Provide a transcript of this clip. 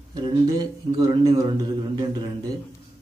2, இங்கே ஒரு 2, இங்கே ஒரு 2 இருக்குது. 2 இன்ட்டு 2.